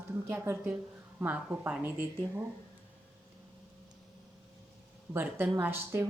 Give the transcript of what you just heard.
तुम क्या करते हो? माँ को पानी देते हो, बर्तन मांजते।